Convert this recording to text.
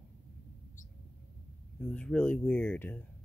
It was really weird.